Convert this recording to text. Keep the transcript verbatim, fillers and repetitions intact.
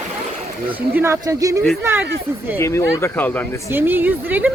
Şimdi ne yapacağız? Geminiz nerede sizin? Gemi orada kaldı annesi. Gemiyi yüzdürelim.